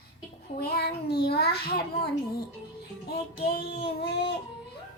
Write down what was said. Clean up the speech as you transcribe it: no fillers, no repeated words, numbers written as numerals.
고양이와 할머니의 게임을.